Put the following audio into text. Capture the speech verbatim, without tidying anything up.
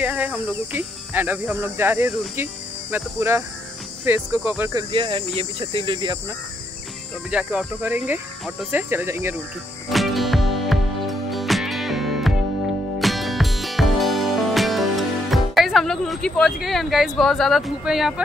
है हम लोगों की। एंड अभी हम लोग जा रहे हैं रुड़की। मैं तो पूरा फेस को कवर कर लिया एंड ये भी छतरी ले लिया अपना। तो अभी जाके ऑटो करेंगे, ऑटो से चले जाएंगे रुड़की। गाइस हम लोग रुड़की पहुंच गए एंड गाइस बहुत ज़्यादा धूप है यहाँ पर।